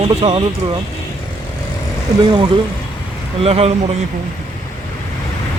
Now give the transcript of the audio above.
ഫോണിന്റെ ചാർജ് ഇട്ട് തരാം, ഇല്ലെങ്കിൽ നമുക്ക് എല്ലാ കാലം മുടങ്ങിപ്പോകും.